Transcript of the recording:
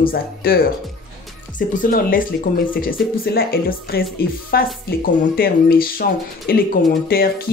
Nos acteurs. C'est pour cela qu'on laisse les comment section. C'est pour cela Elliot Stress efface les commentaires méchants et les commentaires qui